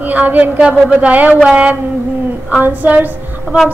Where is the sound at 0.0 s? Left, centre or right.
Right.